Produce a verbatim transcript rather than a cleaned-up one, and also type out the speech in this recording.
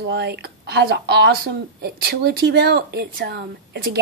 Like, has an awesome utility belt. It's um, it's a